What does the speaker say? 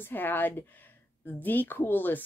Had the coolest